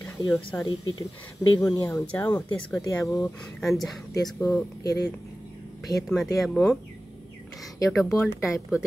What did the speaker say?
यो sorry begonia हुन्छ, त्यसको चाहिँ अब त्यसको के अरे फेदमा चाहिँ अब एउटा बल टाइपको।